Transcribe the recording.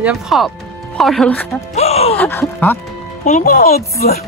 人家泡上了。啊！我的帽子。